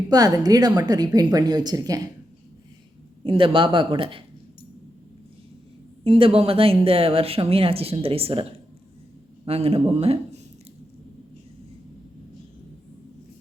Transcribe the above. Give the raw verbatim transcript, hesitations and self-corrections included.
இப்போ அதை கிரீடம் மட்டும் ரீபெயிண்ட் பண்ணி வச்சுருக்கேன். இந்த பாபா கூட. இந்த பொம்மை தான் இந்த வருஷம் மீனாட்சி சுந்தரேஸ்வரர் வாங்கின பொம்மை.